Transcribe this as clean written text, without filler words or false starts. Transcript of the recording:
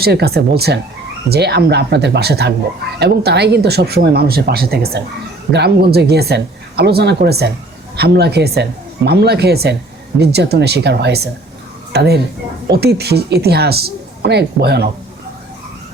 কাছে বলছেন যে আমরা আপনাদের পাশে থাকব, এবং তারাই কিন্তু সবসময় মানুষের পাশে থেকেছেন। গ্রামগঞ্জে গিয়েছেন, আলোচনা করেছেন, হামলা খেয়েছেন, মামলা খেয়েছেন, নির্যাতনের শিকার হয়েছেন। তাদের অতীত ইতিহাস অনেক ভয়ানক।